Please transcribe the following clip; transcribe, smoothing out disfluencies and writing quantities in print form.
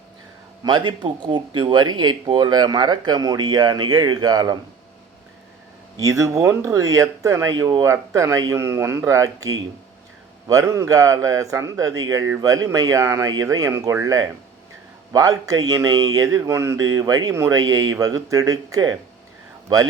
மதிப்பு கூட்டு வரியைப் போல மறக்க முடியா நிகழ்காலம். இதுபோன்று எத்தனையோ அத்தனையும் ஒன்றாக்கி வருங்கால சந்ததிகள் வலிமையான இதயம் கொள்ள வாழ்க்கையினை எதிர்கொண்டு வழிமுறையை வகுத்தெடுக்க.